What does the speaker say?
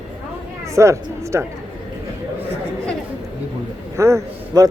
Sir, start. हां, बरं.